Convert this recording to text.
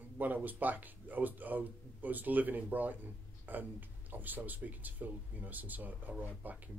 When I was back, I was living in Brighton, and obviously I was speaking to Phil, you know, since I arrived back in